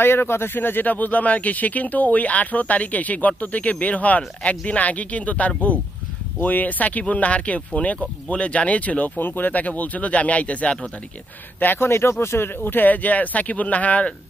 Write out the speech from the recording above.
ভাইয়ের কথা শুনে যেটা বুঝলাম আর কি, সে কিন্তু ওই 18 তারিখে সেই গর্ত থেকে বের হওয়ার একদিন আগে কিন্তু তার বউ ওই সাকিবুন নাহারকে ফোনে বলে জানিয়েছিল, ফোন করে তাকে বলছিল যে আমি আইতেছি 18 তারিখে। তো এখন এটাও প্রশ্ন উঠে যে সাকিবুন নাহার